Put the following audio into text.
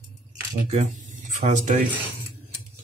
Okay, first I